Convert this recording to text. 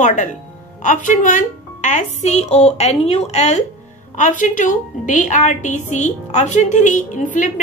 Model. Option 1 SCONUL, option 2 DRTC, option 3 INFLIBNET.